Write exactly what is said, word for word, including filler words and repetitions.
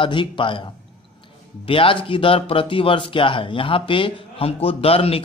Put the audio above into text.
अधिक पाया। ब्याज की दर प्रति वर्ष क्या है? यहाँ पे हमको दर निकाल।